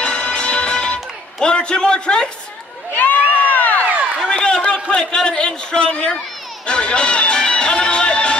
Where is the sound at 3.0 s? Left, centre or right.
Left.